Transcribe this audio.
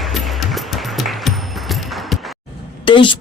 23।